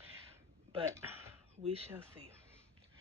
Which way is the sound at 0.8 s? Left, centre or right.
Centre.